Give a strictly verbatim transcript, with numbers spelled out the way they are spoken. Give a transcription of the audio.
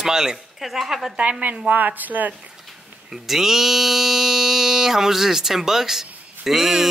Smiling. Because I have a diamond watch, look. Damn, how much is this? ten bucks? Damn.